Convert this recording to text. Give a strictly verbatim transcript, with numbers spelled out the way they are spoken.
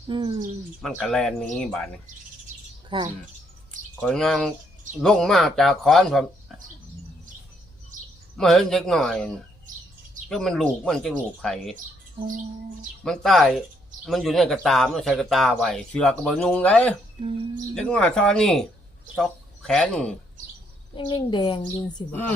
อืม มันก็แล่นหนีบาดนี้ ค่ะ ข่อยย่างลงมาจากขอนผมมาเห็นเด็กน้อยน่ะเจ้ามันลูกมันจะลูกไผ อ๋อ มันใต้มันอยู่ในกระตา มันใส่กระตาไว้เสือกระบนุ่งไง อืม เด็กน้อยทอนี่ทอกแขน ยังแดงๆอยู่สิบ่